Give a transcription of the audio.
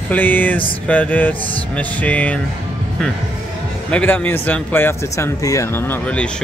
Please, credits, machine. Maybe that means don't play after 10 p.m. I'm not really sure.